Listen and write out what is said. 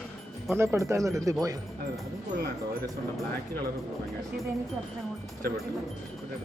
ഒരെണ്ണം ഇപ്പം എടുത്തായിരുന്നല്ലോ, എന്ത് പോയോ? അതും കൊള്ളാം കേട്ടോ, അത് രസമുണ്ട്. ബ്ലാക്ക് കളർ ഭയങ്കര പക്ഷേ ഇതെനിക്ക് അത്ര അങ്ങോട്ട് ഇഷ്ടപ്പെട്ടു.